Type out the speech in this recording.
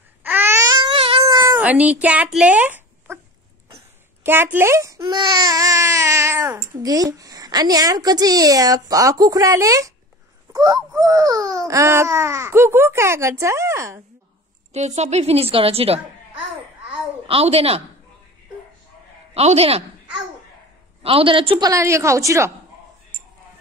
अनि क्याटले? क्याटले? अनि अर्को चाहिँ कुखुराले? कुकु कहाँ गर्छ? त्यो सबै फिनिस गर छिटो। आउँदैन, आउँदैन, आउँदैन। चुप्प लाएर यो खाऊ छिटो।